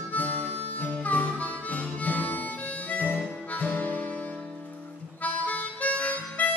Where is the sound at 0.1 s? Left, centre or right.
Left.